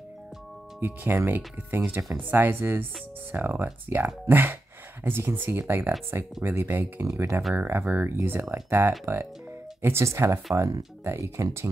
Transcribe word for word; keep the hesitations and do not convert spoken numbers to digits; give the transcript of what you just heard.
You can make things different sizes. So that's, yeah. As you can see, like that's like really big and you would never ever use it like that, but it's just kind of fun that you can tinker.